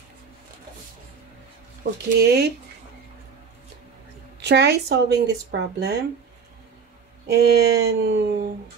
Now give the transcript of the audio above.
Okay. Try solving this problem. And